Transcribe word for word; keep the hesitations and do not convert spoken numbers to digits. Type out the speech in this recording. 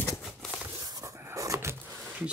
She's